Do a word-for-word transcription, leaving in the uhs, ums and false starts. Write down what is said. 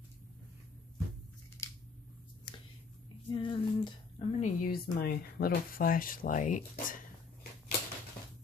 And I'm gonna use my little flashlight.